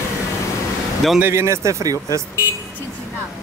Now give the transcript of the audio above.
¿De dónde viene este frío? Chinchiná.